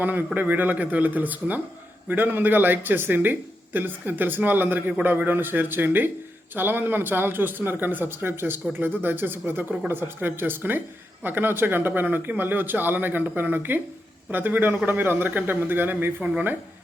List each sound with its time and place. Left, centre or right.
0.0 s a man's voice: right